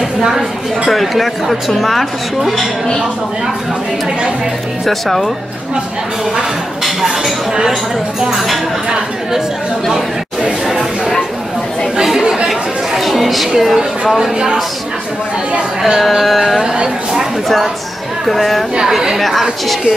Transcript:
Kijk, lekkere tomatensoep. Tessa ook. Cheesecake, brownies. Met dat ook weer, ik weet niet meer, cheesecake.